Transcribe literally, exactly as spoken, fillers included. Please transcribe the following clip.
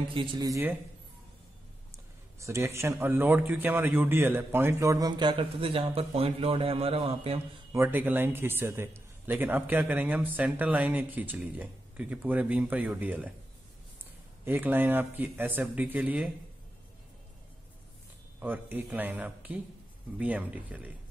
खींच लीजिए रिएक्शन और लोड, क्योंकि हमारा यूडीएल है। पॉइंट लोड में हम क्या करते थे, जहां पर पॉइंट लोड है हमारा वहां पे हम वर्टिकल लाइन खींचते थे, लेकिन अब क्या करेंगे, हम सेंटर लाइन एक खींच लीजिए क्योंकि पूरे बीम पर यूडीएल है। एक लाइन आपकी एसएफडी के लिए और एक लाइन आपकी बीएमडी के लिए।